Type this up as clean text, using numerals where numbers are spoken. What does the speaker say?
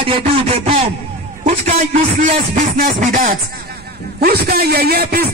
Dey do dey boom. Which kind useless business be that? Which kind yeye business?